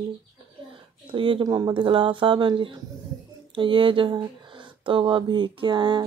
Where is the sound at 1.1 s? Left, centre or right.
Centre.